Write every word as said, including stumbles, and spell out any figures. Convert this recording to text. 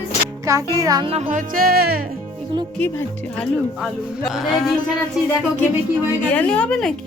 কাকি রান্না হয়েছে? এগুলো কি ভাজছে? আলু। আলু। ডিম ছাড়াচ্ছি, দেখো ঘেমে কি হয়ে গেছে। বিরিয়ানি হবে নাকি?